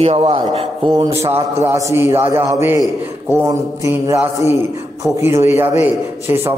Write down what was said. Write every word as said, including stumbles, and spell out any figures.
হওয়ায় কোন সাত রাশি রাজা হবে, কোন তিন রাশি ফকির হয়ে যাবে, সে।